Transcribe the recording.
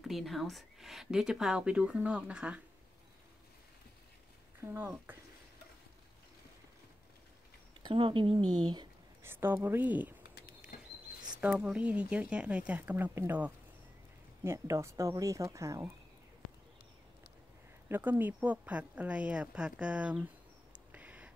Greenhouse เดี๋ยวจะพาออกไปดูข้างนอกนะคะ ข้างนอก ข้างนอกนี่มีสตรอเบอรี่ สตรอเบอรี่นี่เยอะแยะเลยจ้ะกำลังเป็นดอก เนี่ย ดอกสตรอเบอรี่ขาวๆ แล้วก็มีพวกผักอะไรอ่ะ ผัก